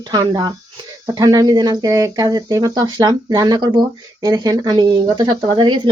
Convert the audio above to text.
ঠান্ডা। তো ঠান্ডার মধ্যে আজকে কাজের মাত্র আসলাম, রান্না করবো। এই দেখেন, আমি গত সপ্তাহ বাজারে গেছিলাম।